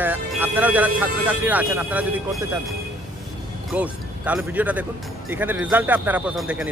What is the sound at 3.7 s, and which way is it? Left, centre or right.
A man's voice, centre.